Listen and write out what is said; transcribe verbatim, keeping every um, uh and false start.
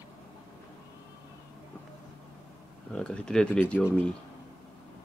Ha, kat situ dia tulis Xiaomi.